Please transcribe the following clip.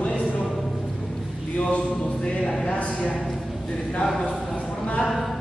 Nuestro, Dios nos dé la gracia de dejarnos transformar.